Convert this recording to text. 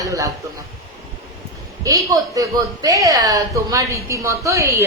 লাগতো না। এই করতে করতে তোমার রীতিমতো এই